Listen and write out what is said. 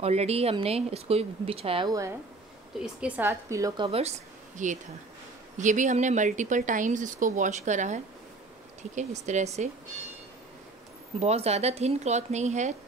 Already हमने इसको बिछाया हुआ है, तो इसके साथ पिलो कवर्स ये था। ये भी हमने मल्टीपल टाइम्स इसको वॉश करा है, ठीक है। इस तरह से बहुत ज़्यादा थिन क्लॉथ नहीं है।